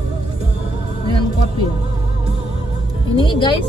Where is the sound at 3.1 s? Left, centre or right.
Centre.